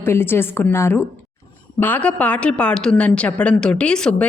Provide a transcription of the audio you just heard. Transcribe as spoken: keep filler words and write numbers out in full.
పెళ్లి చేసుకున్నారు. బాగా పాటలు పాడుతుందని చెప్పడంతో సుబ్బయ్య.